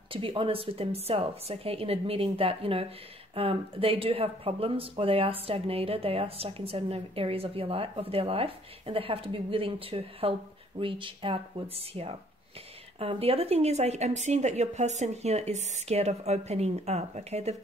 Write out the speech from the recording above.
To be honest with themselves, okay, in admitting that, you know, they do have problems, or they are stagnated, they are stuck in certain areas of their life, and they have to be willing to help reach outwards here. The other thing is I'm seeing that your person here is scared of opening up, okay? They've